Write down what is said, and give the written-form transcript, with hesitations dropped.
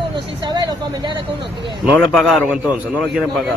Uno sin saber los familiares que uno tiene. No le pagaron entonces, no le quieren pagar.